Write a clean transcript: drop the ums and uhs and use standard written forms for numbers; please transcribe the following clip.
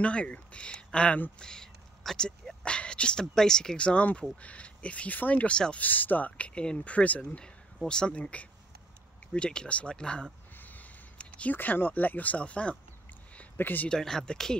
No. Just a basic example. If you find yourself stuck in prison or something ridiculous like that, you cannot let yourself out because you don't have the key.